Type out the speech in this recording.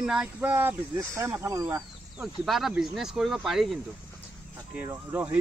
নাই, কিবা বিজনেছ এটাই মাথা মাৰোঁ আহ। কিবা এটা বিজনেছ কৰিব পাৰি কিন্তু। তাকে ৰ ৰ।